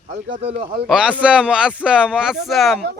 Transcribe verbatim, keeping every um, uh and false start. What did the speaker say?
হালকা তোলো, হালকা। Awesome, awesome, awesome.